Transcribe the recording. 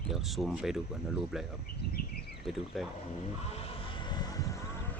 เดี๋ยวซูมไปดูก่อนนะรูปอะไรครับ ไปดูใกล้โอ้โห